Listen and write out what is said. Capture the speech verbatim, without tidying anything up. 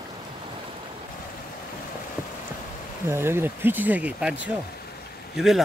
네, 여기는 피치색이 많죠. 유벨라.